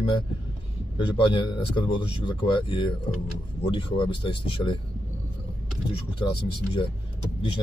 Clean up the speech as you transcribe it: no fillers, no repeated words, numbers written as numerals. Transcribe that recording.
Každopádně dneska to bylo trošičku takové i oddychové, abyste i slyšeli pitušku, která si myslím, že když